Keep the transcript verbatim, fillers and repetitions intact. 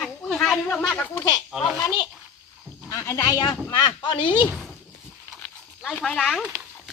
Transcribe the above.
อุ้ยหาเรื่องมากกับกูแท้ เอามานี่ อ่ะอันใดอ่ะมาข้อนี้ ไล่ถอยหลัง